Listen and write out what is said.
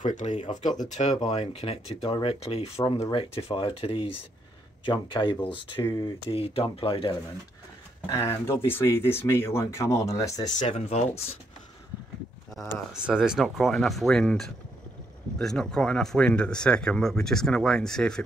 Quickly, I've got the turbine connected directly from the rectifier to these jump cables to the dump load element, and obviously this meter won't come on unless there's 7 volts. So there's not quite enough wind. There's not quite enough wind at the second, but we're just going to wait and see if it